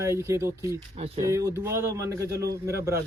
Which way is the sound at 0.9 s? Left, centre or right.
Right.